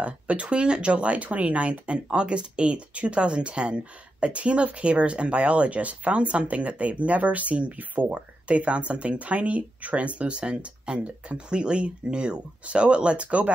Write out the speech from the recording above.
Between July 29th and August 8th, 2010, a team of cavers and biologists found something that they've never seen before. They found something tiny, translucent, and completely new. So let's go back.